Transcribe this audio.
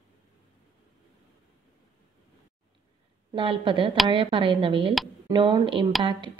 40. താഴെ പറയുന്നവയിൽ non impact